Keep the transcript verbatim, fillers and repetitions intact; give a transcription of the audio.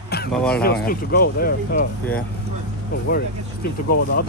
बवाल ठाउँ। Still to go there. Uh, Yeah. Don't worry. Still to go the other.